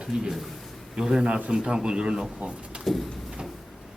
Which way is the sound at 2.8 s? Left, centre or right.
Centre.